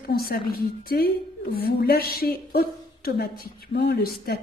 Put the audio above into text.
Responsabilité, vous lâchez automatiquement le